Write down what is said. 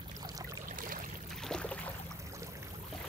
(no speech)